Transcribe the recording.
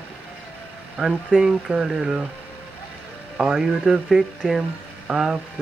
And think a little. Are you the victim of